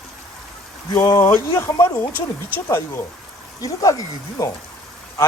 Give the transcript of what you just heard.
이야, 이게 한 마리 5,000원 미쳤다 이거. 이런 가격이 어디노?